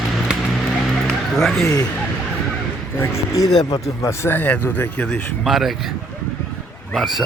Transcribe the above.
Kochani, tak idę po tym basenie, tutaj kiedyś Marek basen.